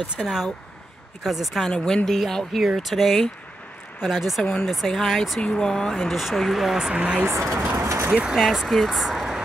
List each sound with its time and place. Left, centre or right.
0.2 s speech: centre
1.2 s speech: centre
4.4 s speech: centre
4.6 s speech: centre
5.4 s speech: centre
5.9 s speech: centre
7.2 s speech: right
7.7 s vehicle: right
8.1 s speech: right
8.4 s speech: centre